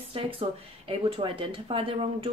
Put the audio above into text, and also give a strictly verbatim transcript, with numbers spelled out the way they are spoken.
Mistakes or able to identify their wrongdoing.